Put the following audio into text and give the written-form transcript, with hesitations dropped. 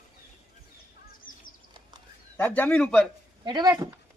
સાહેબ, જમીન ઉપર. હેઠો બેસ.